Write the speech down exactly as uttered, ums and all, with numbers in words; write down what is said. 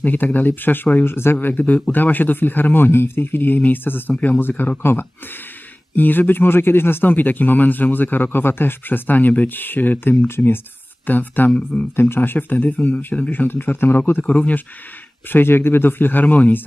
I tak dalej, przeszła już, jak gdyby udała się do filharmonii i w tej chwili jej miejsce zastąpiła muzyka rockowa. I że być może kiedyś nastąpi taki moment, że muzyka rockowa też przestanie być tym, czym jest w, te, w, tam, w tym czasie, wtedy, w siedemdziesiątym czwartym roku, tylko również przejdzie jak gdyby do filharmonii.